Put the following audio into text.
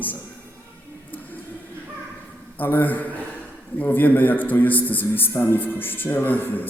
Ale no wiemy, jak to jest z listami w kościele, więc.